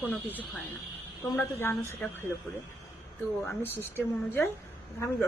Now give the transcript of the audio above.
কোনো কিছু হয় না, তোমরা তো জানো সেটা ভালো করে। তো আমি সিস্টেম অনুযায়ী আমি।